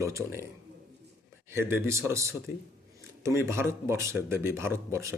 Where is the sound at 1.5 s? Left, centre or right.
Centre.